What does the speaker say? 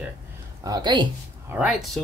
Okay, alright, so.